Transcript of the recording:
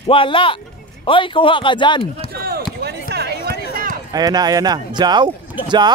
Wala. Oy, kuha ka dyan. Ayan na, ayan na. Jaw. Jaw.